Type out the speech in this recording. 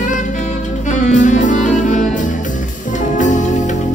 (no speech)